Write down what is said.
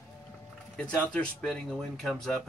It's out there spinning, the wind comes up.